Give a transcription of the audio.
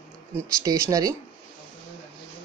Stationery.